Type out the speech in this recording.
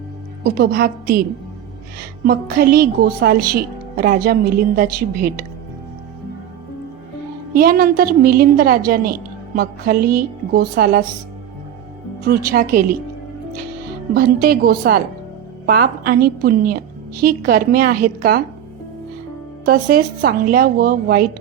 उपभाग 3. मक्खली गोसालशी राजा मिलिंदाची भेट. यानंतर मिलिंद राजाने मक्खली गोसालास पृच्छा केली, भंते गोसाल, पाप आणि पुण्य ही कर्मे आहेत का? तसेच चांगल्या व वाईट.